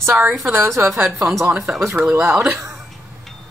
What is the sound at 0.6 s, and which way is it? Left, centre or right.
Speech, right.